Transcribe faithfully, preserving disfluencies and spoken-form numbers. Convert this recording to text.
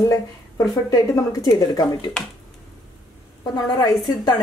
നല്ല പെർഫെക്റ്റ് ആയിട്ട് നമുക്ക് ചെയ്തെടുക്കാൻ പറ്റും. അപ്പം നമ്മുടെ റൈസ് തണു